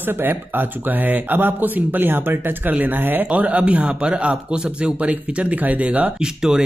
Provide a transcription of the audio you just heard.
App आ चुका है। अब आपको सिंपल यहाँ पर टच कर लेना है और अब यहाँ पर आपको सबसे ऊपर एक फीचर दिखाई देगा स्टोरेज।